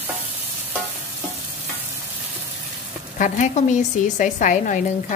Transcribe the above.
ผัดให้เขามีสีใสๆหน่อยนึงค่